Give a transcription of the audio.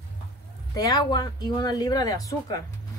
De agua y una libra de azúcar.